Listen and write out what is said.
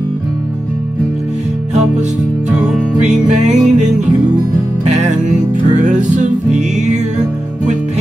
Help us to remain in you and persevere with